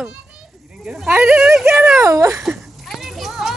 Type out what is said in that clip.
You didn't get him? I didn't get him.